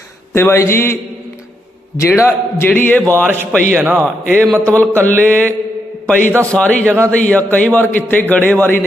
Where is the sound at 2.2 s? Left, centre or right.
Left.